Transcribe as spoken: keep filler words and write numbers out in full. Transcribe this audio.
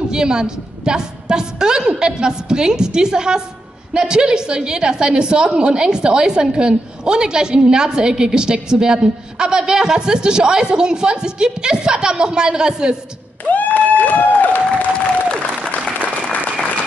Jemand, dass das irgendetwas bringt, dieser Hass? Natürlich soll jeder seine Sorgen und Ängste äußern können, ohne gleich in die Nazi-Ecke gesteckt zu werden. Aber wer rassistische Äußerungen von sich gibt, ist verdammt nochmal ein Rassist.